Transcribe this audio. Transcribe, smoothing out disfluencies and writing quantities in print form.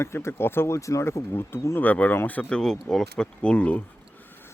একটা কথা বলছিলাম, একটা খুব গুরুত্বপূর্ণ ব্যাপার, আমার সাথে ও আলোকপাত করলো।